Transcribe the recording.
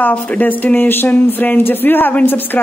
Destination. Friends, if you haven't subscribed